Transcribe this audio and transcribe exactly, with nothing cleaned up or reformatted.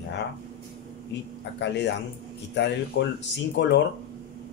Ya. Y acá le dan quitar el col sin color.